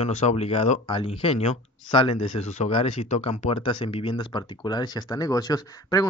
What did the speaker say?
Los ha obligado al ingenio, salen desde sus hogares y tocan puertas en viviendas particulares y hasta negocios, preguntando.